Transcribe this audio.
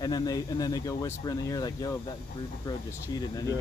And then they go whisper in the ear like, "Yo, that bro just cheated." And then he